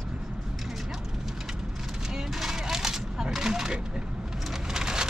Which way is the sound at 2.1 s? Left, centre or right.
Centre.